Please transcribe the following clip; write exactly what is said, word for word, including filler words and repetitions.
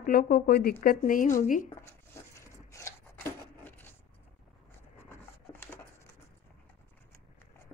आप लोग को कोई दिक्कत नहीं होगी।